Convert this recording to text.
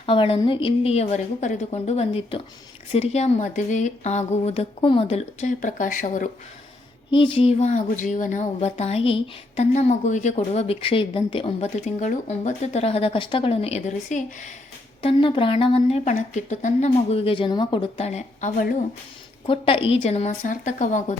ಅವಳನ್ನು ಇಲ್ಲಿಯವರೆಗೂ ಕರೆದುಕೊಂಡು ಬಂದಿತ್ತು. ಸಿರಿಯ ಮದುವೆ ಆಗುವುದಕ್ಕೂ ಮೊದಲು ಜಯಪ್ರಕಾಶ್ ಅವರು. ಈ ಜೀವ ಹಾಗೂ ಜೀವನ ಒಬ್ಬ ತಾಯಿ ತನ್ನ ಮಗುವಿಗೆ ಕೊಡುವ ಭಿಕ್ಷೆ ಇದ್ದಂತೆ. 9 ತಿಂಗಳು 9 ತರಹದ ಕಷ್ಟಗಳನ್ನು ಎದುರಿಸಿ ತನ್ನ ಪ್ರಾಣವನ್ನೇ ಪಣಕ್ಕಿಟ್ಟು ತನ್ನ ಮಗುವಿಗೆ ಜನ್ಮ ಕೊಡುತ್ತಾಳೆ. ಅವಳು ಕೊಟ್ಟ ಈ ಜನ್ಮ ಸಾರ್ಥಕವಾಗೋದು.